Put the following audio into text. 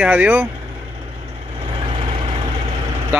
A Dios.